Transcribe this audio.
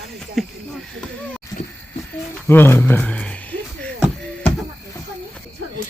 우와.